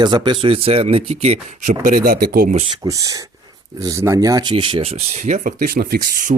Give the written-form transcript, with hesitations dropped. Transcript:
Я записую це не тільки, щоб передати комусь якусь знання чи ще щось. Я фактично фіксую.